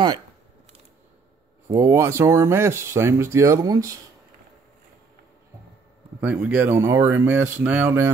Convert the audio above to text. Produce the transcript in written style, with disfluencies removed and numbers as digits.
All right, 4 watts RMS, same as the other ones. I think we got on RMS now down